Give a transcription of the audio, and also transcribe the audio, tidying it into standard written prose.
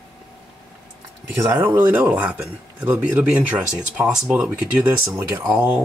Because I don't really know what'll happen. It'll be interesting. It's possible that we could do this and we'll get all